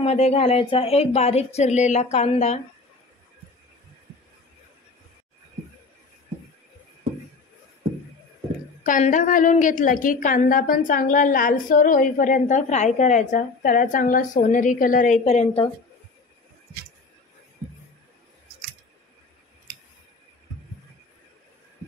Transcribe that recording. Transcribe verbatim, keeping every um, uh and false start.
मध्ये घालायचा एक बारीक चिरलेला कांदा. कांदा घालून घेतला की कांदा पण चांगला लालसर होईपर्यंत फ्राय करायचा, त्याला चांगला सोनेरी कलर येईपर्यंत.